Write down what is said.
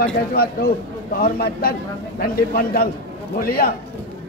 Sebagai suatu kehormatan dan dipandang mulia.